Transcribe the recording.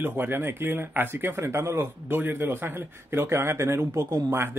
Los Guardianes de Cleveland. Así que enfrentando a los Dodgers de Los Ángeles, creo que van a tener un poco más de